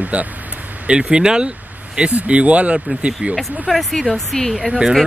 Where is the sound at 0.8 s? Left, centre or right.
Centre.